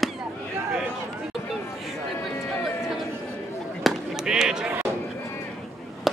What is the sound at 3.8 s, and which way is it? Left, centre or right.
Chop, centre.